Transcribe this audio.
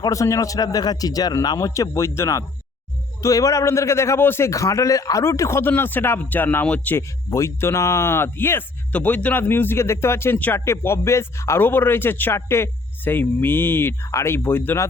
আকর্ষণজনক set দেখাচ্ছি, যার নাম হচ্ছে বৈদ্যনাথ। তো এবার আপনাদেরকে দেখাবো সেই ঘাটালের আরও একটি খতরনাক সেট, যার নাম হচ্ছে বৈদ্যনাথ। ইয়েস, তো বৈদ্যনাথ মিউজিকে দেখতে পাচ্ছেন চারটে পপ বেস, আর ওপর রয়েছে চারটে সেই মিড। আর এই বৈদ্যনাথ।